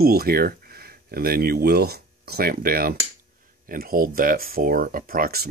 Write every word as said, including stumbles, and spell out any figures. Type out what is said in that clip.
Tool here, and then you will clamp down and hold that for approximately.